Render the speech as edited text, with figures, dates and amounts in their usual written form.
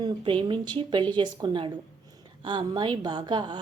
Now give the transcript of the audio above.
ప్రేమించి పెళ్లి చేసుకున్నాడు. ఆ అమ్మాయి బాగా.